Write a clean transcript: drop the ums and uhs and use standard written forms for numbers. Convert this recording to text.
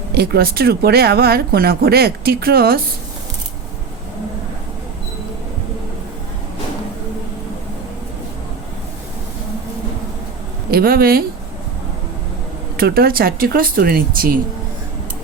এই ক্রসটির উপরে আবার কোনা করে একটি ক্রস। এভাবে টোটাল 4টি ক্রস তুলে নিচ্ছি।